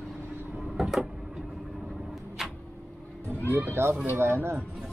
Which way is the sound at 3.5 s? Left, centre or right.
Right.